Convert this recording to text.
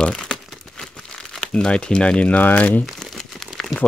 1999 for.